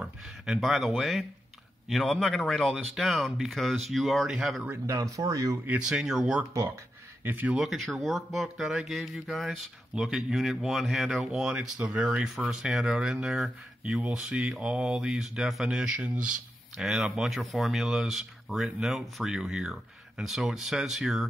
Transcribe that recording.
And by the way, you know, I'm not going to write all this down because you already have it written down for you. It's in your workbook. If you look at your workbook that I gave you guys, look at Unit 1, Handout 1. It's the very first handout in there. You will see all these definitions and a bunch of formulas written out for you here. And so it says here,